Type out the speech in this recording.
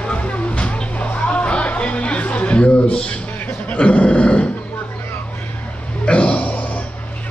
Yes.